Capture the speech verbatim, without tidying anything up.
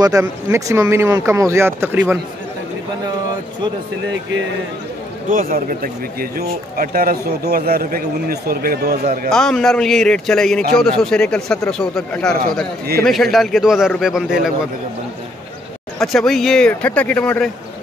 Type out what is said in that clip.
हुआ था maximum minimum कम हो ज़्यादा तकरीबन? तकरीबन चौदह से लेके दो हज़ार रुपये तक बिके, जो अठारह सौ दो हज़ार रुपये का, उन्नीस सौ रुपये का, दो हज़ार का। आम नॉर्मल यही रेट चला है, यानी चौदह सौ से लेकर सत्रह सौ तक, अठारह सौ तक। कमीशन डाल के दो हज़ार रुपये बनते हैं लगभग। अच्छा भाई, ये ठट्टा के टमाटर है?